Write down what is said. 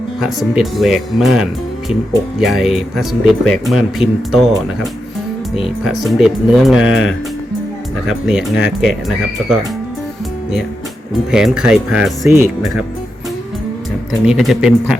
พระสมเด็จแหวกม่านพิมพ์อกใหญ่ พระสมเด็จแหวกม่านพิมพ์ต้อนะครับ นี่พระสมเด็จเนื้องา นะครับเนี่ยงาแกะนะครับ แล้วก็ เนี่ยขุนแผนไข่ผ่าซีกนะครับ ครับทางนี้ก็จะเป็นพระ